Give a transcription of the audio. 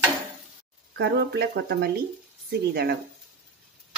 கருவேப்பிலை கொத்தமல்லி சிறிதளவு.